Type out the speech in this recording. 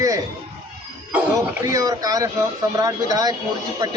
लोकप्रिय और कार्य सम्राट विधायक मुरजी पटेल।